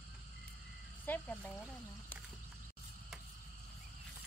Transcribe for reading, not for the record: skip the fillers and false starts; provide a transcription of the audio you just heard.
Xếp cái bé này này.